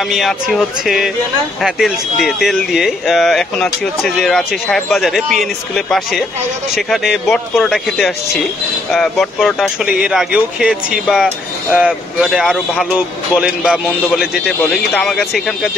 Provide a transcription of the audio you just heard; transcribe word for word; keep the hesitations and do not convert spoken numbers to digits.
আমি আছি হচ্ছে, হ্যাঁ তেল দিয়ে তেল দিয়ে এখন আছি হচ্ছে যে রাজশাহী সাহেব বাজারে পিএন স্কুলের পাশে, সেখানে বট পরোটা খেতে আসছি। বট পরোটা আসলে এর আগেও খেয়েছি বা মানে আরও ভালো বলেন বা মন্দ বলেন যেটা বলেন, কিন্তু আমার কাছে এখানকার।